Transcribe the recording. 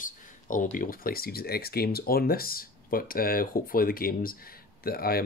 I'll be able to play Series X games on this, but hopefully the games that I am